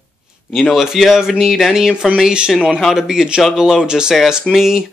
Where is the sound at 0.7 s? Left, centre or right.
Centre.